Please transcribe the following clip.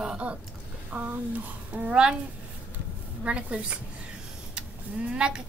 Reuniclus. Mega.